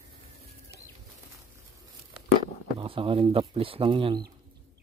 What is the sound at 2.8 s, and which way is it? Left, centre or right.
Speech, right.